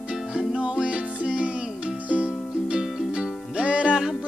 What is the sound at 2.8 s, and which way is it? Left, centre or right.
Music, centre.